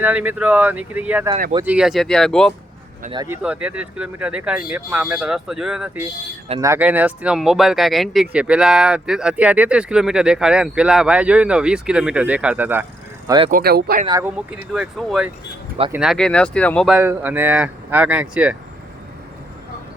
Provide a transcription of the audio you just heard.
Finally મિત્રો, નીકળી ગયા હતા અને પહોંચી ગયા છે અત્યારે ગોપ. અને હજી તો 33 કિલોમીટર દેખાય છે મેપમાં. અમે તો રસ્તો જોયો નથી. અને નાગાઈને હસ્તીનો મોબાઈલ કાંઈક એન્ટિક છે. પેલા અત્યારે 33 કિલોમીટર દેખાડે અને પેલા ભાઈ જોયું ને 20 કિલોમીટર દેખાડતા હતા. હવે કોકે ઉપાડીને આગળ મૂકી દીધું હોય કે શું હોય. બાકી નાગઈને હસ્તીનો મોબાઈલ અને આ કાંઈક છે.